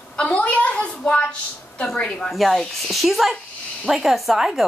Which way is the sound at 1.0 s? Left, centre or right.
Centre.